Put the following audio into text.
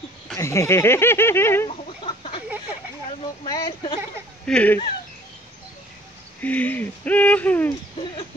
មកមែន។